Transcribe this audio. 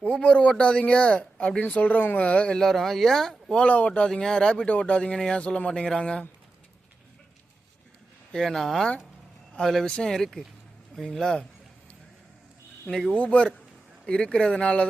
Uber ஓட்டாதீங்க அப்படின்னு சொல்கிறவங்க எல்லாரும் ஏன் ஓலா ஓட்டாதீங்க, ரேபிட்டோ ஓட்டாதீங்கன்னு ஏன் சொல்ல மாட்டேங்கிறாங்க? ஏன்னா அதில் விஷயம் இருக்குது, ஓகேங்களா? இன்றைக்கி ஊபர் இருக்கிறதுனால.